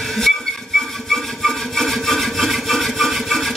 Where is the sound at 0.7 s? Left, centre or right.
Centre.